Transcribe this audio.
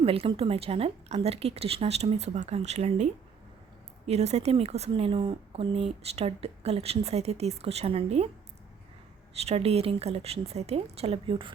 Welcome to my channel. అందరికీ కృష్ణాష్టమి శుభాకాంక్షలు అండి. ఈరోజైతే మీకోసం నేను కొన్ని స్టడ్ కలెక్షన్స్ అయితే తీసుకొచ్చానండి. Stud ear ring collections అయితే చాలా బ్యూటిఫుల్.